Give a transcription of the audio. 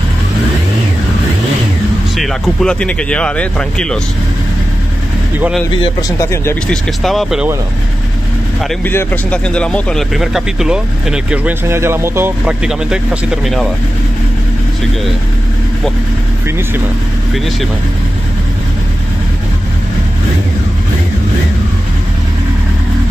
Sí, la cúpula tiene que llegar, tranquilos. Igual en el vídeo de presentación ya visteis que estaba, pero bueno. Haré un vídeo de presentación de la moto en el primer capítulo, en el que os voy a enseñar ya la moto prácticamente casi terminada. Así que... Buah, finísima, finísima.